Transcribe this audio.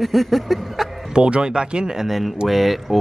Ball joint back in, and then we're all